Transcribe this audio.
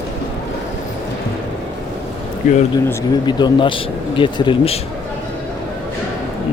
Gördüğünüz gibi bidonlar getirilmiş.